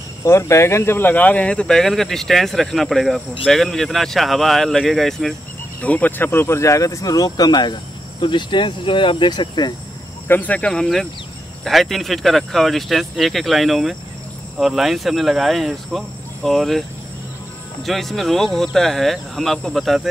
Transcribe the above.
और बैगन जब लगा रहे हैं तो बैगन का डिस्टेंस रखना पड़ेगा आपको। बैगन में जितना अच्छा हवा आया लगेगा, इसमें धूप अच्छा प्रॉपर जाएगा तो इसमें रोग कम आएगा। तो डिस्टेंस जो है आप देख सकते हैं, कम से कम हमने 2.5-3 फीट का रखा हुआ डिस्टेंस एक एक लाइनों में, और लाइन से हमने लगाए हैं इसको। और जो इसमें रोग होता है हम आपको बताते।